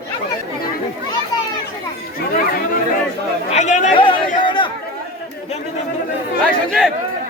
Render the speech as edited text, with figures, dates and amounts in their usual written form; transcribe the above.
Sanjeev.